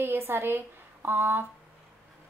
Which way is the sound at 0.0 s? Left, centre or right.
Right.